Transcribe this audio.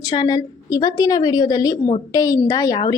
Channel. ಇವತ್ತಿನ ವಿಡಿಯೋದಲ್ಲಿ ಮೊಟ್ಟೆಯಿಂದ ಯಾವ